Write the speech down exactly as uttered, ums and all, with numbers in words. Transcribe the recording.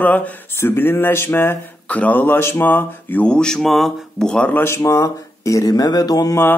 Süblinleşme, kırağılaşma, yoğuşma, buharlaşma, erime ve donma.